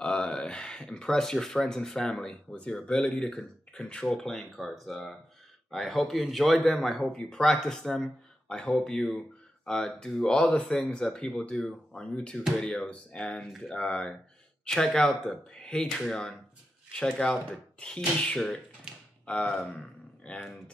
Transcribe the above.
Impress your friends and family with your ability to control playing cards. I hope you enjoyed them. I hope you practice them. I hope you do all the things that people do on YouTube videos, and check out the Patreon, check out the t-shirt, and